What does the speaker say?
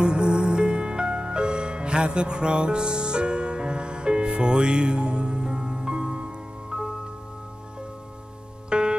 Who hath a cross for you?